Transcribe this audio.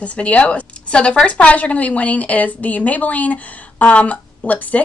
This video. So the first prize you're going to be winning is the Maybelline lipstick.